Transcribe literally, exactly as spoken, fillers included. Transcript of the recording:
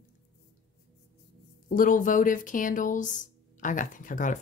Little votive candles. I, got, I think I got it.